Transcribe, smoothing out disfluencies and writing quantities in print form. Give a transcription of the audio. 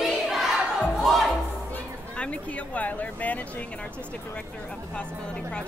We have a voice! I'm Nakia Weiler, Managing and Artistic Director of the Possibility Project.